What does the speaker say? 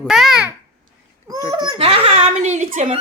হ্যাঁ হ্যাঁ, আমি নিয়ে নিচ্ছি আমার।